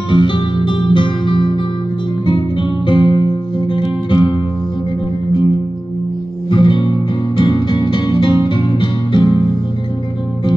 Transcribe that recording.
(no speech)